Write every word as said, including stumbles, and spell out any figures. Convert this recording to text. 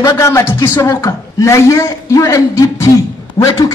Bagamba tikisoboka, naye U N D P wetu.